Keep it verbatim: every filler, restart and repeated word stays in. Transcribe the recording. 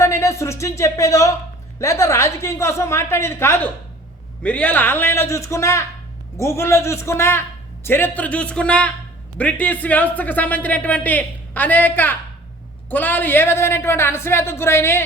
నేనే సృష్టించి చెప్పేదో లేదా రాజకీయం కోసం మాట్లాడేది కాదు. మీరు ఇవాళ ఆన్లైన్లో చూసుకున్నా, గూగుల్లో చూసుకున్నా, చరిత్ర చూసుకున్నా, బ్రిటిష్ వ్యవస్థకు సంబంధించినటువంటి అనేక కులాలు ఏ విధమైనటువంటి అణచివేతకు గురైనాయి.